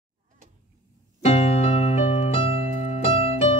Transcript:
(no speech)